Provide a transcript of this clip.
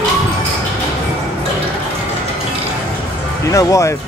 You know why?